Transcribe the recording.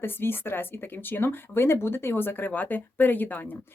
Свій стрес, і таким чином ви не будете його закривати переїданням.